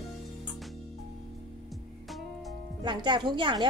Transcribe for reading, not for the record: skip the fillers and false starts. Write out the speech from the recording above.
หลังจากทุกอย่างเรียบ